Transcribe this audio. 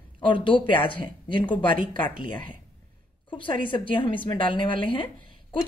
और 2 प्याज हैं जिनको बारीक काट लिया है। खूब सारी सब्जियां हम इसमें डालने वाले हैं। कुछ